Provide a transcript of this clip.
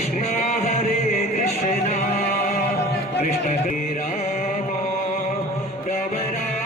Krishna Hare Krishna Krishna Hare Rama Rama.